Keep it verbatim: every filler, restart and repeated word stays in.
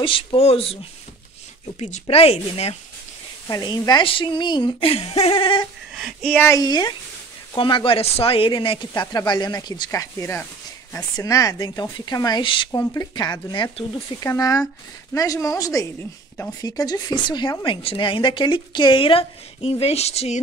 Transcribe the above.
Esposo, eu pedi pra ele, né? Falei, investe em mim. E aí, como agora é só ele, né, que tá trabalhando aqui de carteira assinada, então fica mais complicado, né? Tudo fica na, nas mãos dele. Então fica difícil realmente, né? Ainda que ele queira investir.